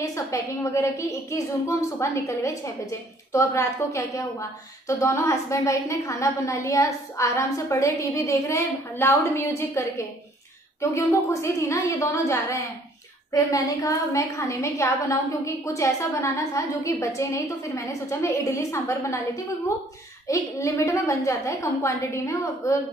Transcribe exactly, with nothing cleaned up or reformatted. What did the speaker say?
सब पैकिंग वगैरह की। इक्कीस जून को हम सुबह निकल गए छः बजे। तो अब रात को क्या क्या हुआ, तो दोनों हस्बैंड वाइफ ने खाना बना लिया, आराम से पड़े टीवी देख रहे हैं लाउड म्यूजिक करके, क्योंकि उनको खुशी थी ना ये दोनों जा रहे हैं। फिर मैंने कहा मैं खाने में क्या बनाऊं, क्योंकि कुछ ऐसा बनाना था जो कि बचे नहीं। तो फिर मैंने सोचा मैं इडली सांभर बना लेती हूँ, क्योंकि वो एक लिमिट में बन जाता है, कम क्वांटिटी में, और।